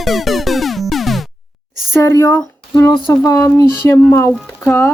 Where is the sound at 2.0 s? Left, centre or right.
Left.